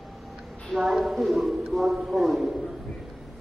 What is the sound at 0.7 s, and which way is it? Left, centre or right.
A woman's voice, centre.